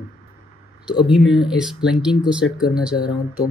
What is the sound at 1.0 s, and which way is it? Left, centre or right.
Speech, centre.